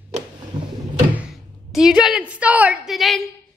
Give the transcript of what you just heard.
Du didn't start, didn't?